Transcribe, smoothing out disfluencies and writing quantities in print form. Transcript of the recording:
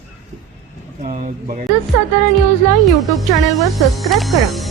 बघायचं. सातारा न्यूजला यूट्यूब चॅनलवर सबस्क्राईब करा.